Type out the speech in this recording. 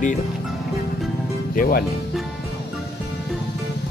Dewan.